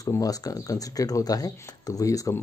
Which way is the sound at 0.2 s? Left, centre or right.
Left.